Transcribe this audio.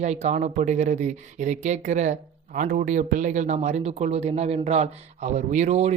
காணப்படுகிறது. இதை கேட்கிற ஆண்டவருடைய பிள்ளைகள் நாம் அறிந்து கொள்வது என்னவென்றால், அவர் உயிரோடு.